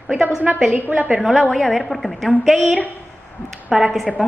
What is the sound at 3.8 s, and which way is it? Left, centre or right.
Speech, centre.